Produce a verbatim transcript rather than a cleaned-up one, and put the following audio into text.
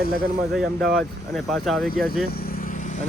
લગ્નમાં જઈ અમદાવાદ અને પાછા આવી ગયા છે. અને.